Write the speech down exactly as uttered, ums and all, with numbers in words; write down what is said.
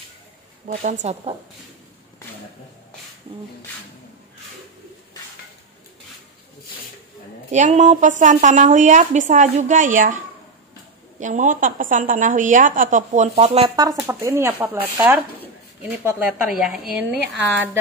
Buatan siapa? Hmm. Yang mau pesan tanah liat bisa juga ya. Yang mau pesan tanah liat ataupun pot letter seperti ini ya, pot letter. Ini pot letter ya. Ini ada.